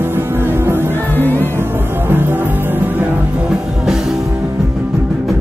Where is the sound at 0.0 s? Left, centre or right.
Right.